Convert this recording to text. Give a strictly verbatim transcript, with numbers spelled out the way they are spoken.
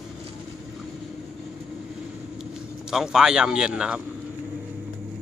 ท้องฟ้ายามเย็นนะครับ